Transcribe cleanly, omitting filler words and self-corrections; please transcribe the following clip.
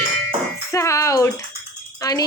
6 out आणि.